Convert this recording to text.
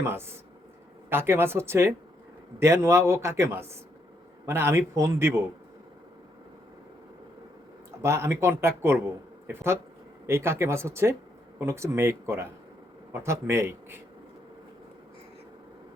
মাছ, কাকে মাছ হচ্ছে দেনোয়া ও কাকে মাছ, মানে আমি ফোন দিব বা আমি কন্ট্যাক্ট করব। অর্থাৎ এই কাকে মাছ হচ্ছে কোনো কিছু মেক করা, অর্থাৎ মেক।